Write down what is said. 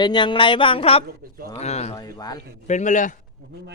เป็นอย่างไรบ้างครับ อร่อยหวาน เป็นมาเลย